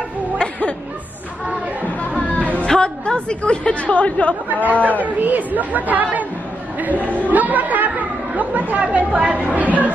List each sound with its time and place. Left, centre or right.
0.4 s music: left
2.3 s music: right
2.6 s a woman's voice: centre
4.8 s speech: right